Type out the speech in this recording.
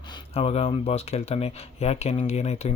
ಆವಾಗ ಅವ್ನ ಬಾಸ್ ಕೇಳ್ತಾನೆ, ಯಾಕೆ ನಿಂಗೆ ಏನಾಯಿತು?